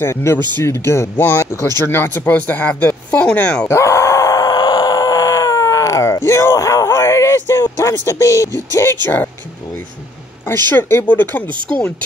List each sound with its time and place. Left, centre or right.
0.0 s speech: left; by 3.6 s centre
3.6 s groan: left
7.7 s speech: left
10.7 s speech: left